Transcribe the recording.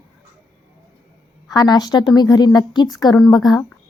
हा नाश्ता तुम्ही घरी नक्कीच करून बघा.